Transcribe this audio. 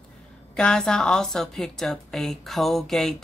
Guys, I also picked up a Colgate.